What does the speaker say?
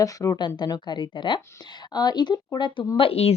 Fruit ಅಂತಲೂ ಕರೀತಾರೆ. ಇದು ಕೂಡ ತುಂಬ ಈಸಿ.